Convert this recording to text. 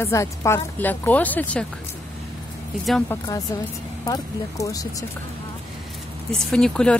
Показать парк для кошечек. Идем показывать парк для кошечек. Здесь фуникулер.